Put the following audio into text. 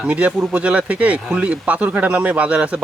মির্জাপুর উপজেলা থেকে খুললি পাথরঘাটা নামে বাজার আছে।